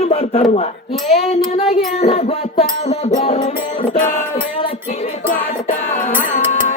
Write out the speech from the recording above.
ಮಾಡ್ತಾರವ? ಏ ನಿನಗೇನ ಗೊತ್ತಾದ ಬೆರವೇಟ, ಹೇಳ ಕಿವಿ ಕೊಟ್ಟ.